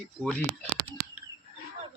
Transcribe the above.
করি?